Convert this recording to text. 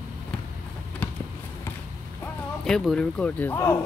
Hey, booty, record this.